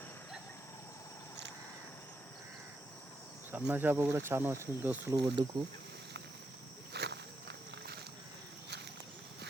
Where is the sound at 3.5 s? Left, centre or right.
Right.